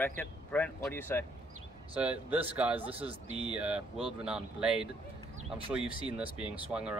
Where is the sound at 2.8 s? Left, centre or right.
Right.